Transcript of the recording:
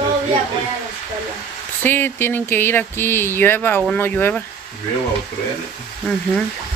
Todavía voy a la escuela. Sí, tienen que ir aquí, llueva o no llueva. Llueva o truene.